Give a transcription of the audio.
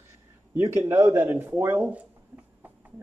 You can know that in FOIL,